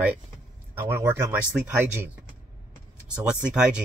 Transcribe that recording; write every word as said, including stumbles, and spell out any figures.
Right? I wanna work on my sleep hygiene. So what's sleep hygiene?